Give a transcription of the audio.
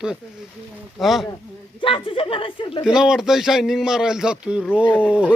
हा? चाचूच्या घरात शिरलं. तिला वाटतंय शायनिंग मारायला जातोय रोज.